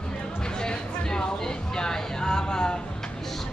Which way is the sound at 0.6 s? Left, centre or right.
Centre.